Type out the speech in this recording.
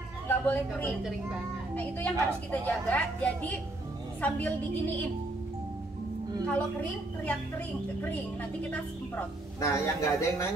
Nggak boleh kering. Kering banget. Nah, itu yang harus kita jaga. Jadi sambil diginiin. Kalau kering, teriak kering, kering. Nanti kita semprot. Nah, yang nggak ada yang nanya.